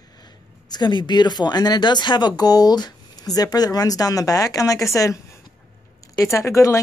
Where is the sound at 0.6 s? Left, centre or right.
Left.